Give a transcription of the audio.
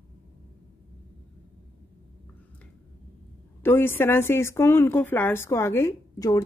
तो इस तरह से इसको उनको फ्लावर्स को आगे जोड़।